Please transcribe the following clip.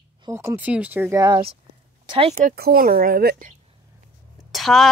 A little confused here, guys. Take a corner of it, tie